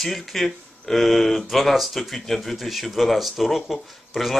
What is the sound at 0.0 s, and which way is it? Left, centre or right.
Speech, centre.